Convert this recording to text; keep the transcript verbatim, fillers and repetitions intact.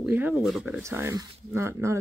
We have a little bit of time. Not, not